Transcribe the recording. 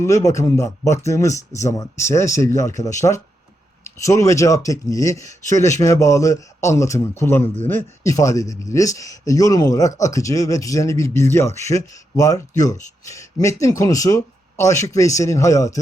Bakımından baktığımız zaman ise sevgili arkadaşlar, soru ve cevap tekniği, söyleşmeye bağlı anlatımın kullanıldığını ifade edebiliriz. Yorum olarak akıcı ve düzenli bir bilgi akışı var diyoruz. Metnin konusu Aşık Veysel'in hayatı.